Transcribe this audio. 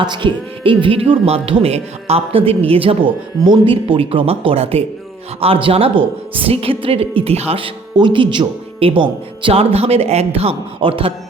আজকে এই ভিডিওর মাধ্যমে আপনাদের নিয়ে যাব মন্দির পরিক্রমা করাতে, আর জানাবো শ্রীক্ষেত্রের ইতিহাস, ঐতিহ্য এবং চার ধামের এক ধাম অর্থাৎ।